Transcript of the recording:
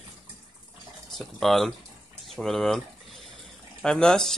It's at the bottom, swimming around. I'm not